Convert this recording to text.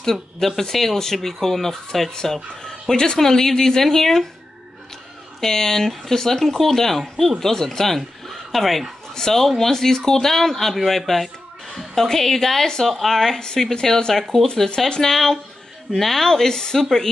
The potatoes should be cool enough to touch, so we're just going to leave these in here and just let them cool down. Ooh, those are done. All right, so once these cool down, I'll be right back. Okay, you guys, so our sweet potatoes are cool to the touch now. Now it's super